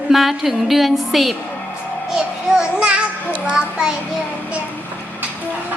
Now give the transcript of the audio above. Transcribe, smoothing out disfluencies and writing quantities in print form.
มาถึงเดือน10 อีกอยู่น่ากลัวไปเดือนเดือน